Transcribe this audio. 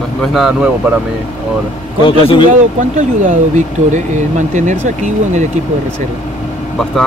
No es nada nuevo para mí ahora. ¿Cuánto ha ayudado, Víctor, el mantenerse activo en el equipo de reserva? Bastante.